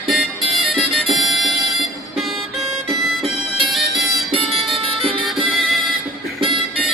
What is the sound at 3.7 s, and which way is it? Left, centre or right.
Music, centre.